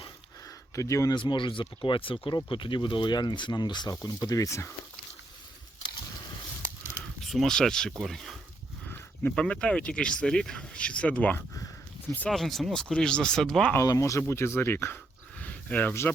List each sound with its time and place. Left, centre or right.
0.8 s speech: left
1.1 s speech: left
4.0 s speech: left
7.3 s speech: centre; by 11.4 s left
12.3 s speech: centre
13.8 s speech: left
15.4 s a sound: centre